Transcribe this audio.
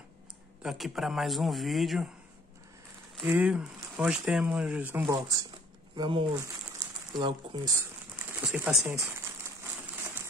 Tô aqui para mais um vídeo e hoje temos um unboxing. Vamos logo com isso. Tô sem paciência.